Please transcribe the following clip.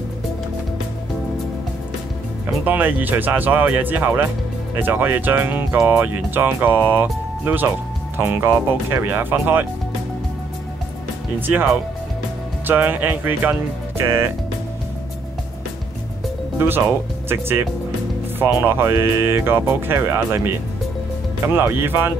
咁當你移除晒所有嘢之後呢，你就可以將個原裝個 nozzle 同個 bolt carrier 分開，然之後將 Angry Gun 嘅 nozzle 直接放落去個 bolt carrier 裏面。咁留意翻。